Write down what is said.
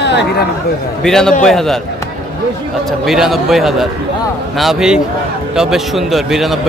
92,000। আচ্ছা, 92,000। নাভিটাও বেশ সুন্দর, 92।